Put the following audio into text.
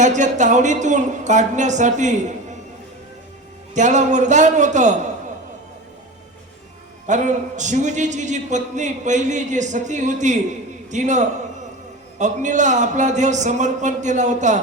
त्याच्या तावडीतून काढण्यासाठी त्याला वरदान होतं. कारण शिवजीची जी पत्नी पहिली जी सती होती, तिनं अग्नीला आपला देह समर्पण केला होता.